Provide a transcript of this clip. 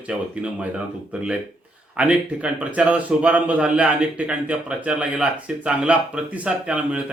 वतीनं मैदानात उतरले आहेत. अनेक ठिकाणी प्रचाराचा शुभारंभ झालेला आहे. अनेक ठिकाणी त्या प्रचाराला गेला, अतिशय चांगला प्रतिसाद त्यांना मिळत.